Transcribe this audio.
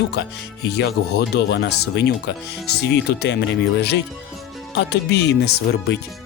Як вгодована свинюка, світ у темряві лежить, а тобі й не свербить.